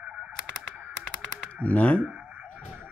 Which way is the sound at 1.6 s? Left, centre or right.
Left.